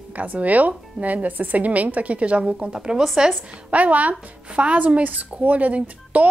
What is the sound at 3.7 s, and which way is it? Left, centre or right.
Speech, right.